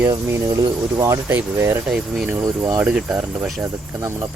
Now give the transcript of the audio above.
മീനുകൾ ഒരുപാട് ടൈപ്പ്, വേറെ ടൈപ്പ് മീനുകൾ ഒരുപാട് കിട്ടാറുണ്ട്. പക്ഷേ അതൊക്കെ നമ്മളപ്പോൾ